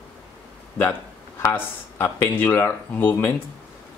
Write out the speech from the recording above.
that has a pendular movement.